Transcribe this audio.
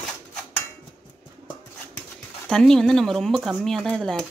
தண்ணி வந்து நம்ம ரொம்ப கம்மியாக தான் இதில் ஆட்